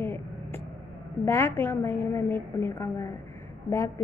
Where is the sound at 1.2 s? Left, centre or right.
Centre.